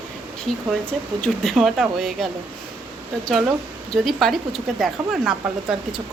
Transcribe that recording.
ঠিক হয়েছে, প্রচুর দেওয়াটা হয়ে গেল। তো চলো, যদি পারি পুচুকে দেখাবো, আর না পারলে তো আর কিছু।